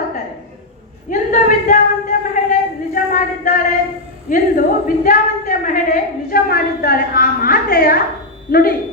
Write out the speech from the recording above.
ಇಂದು ವಿದ್ಯಾವಂತೆ ಮಹಿಳೆ ನಿಜ ಮಾಡಿದ್ದಾಳೆ, ಇಂದು ವಿದ್ಯಾವಂತೆ ಮಹಿಳೆ ನಿಜ ಮಾಡಿದ್ದಾಳೆ ಆ ಮಾತೆಯ ನುಡಿ.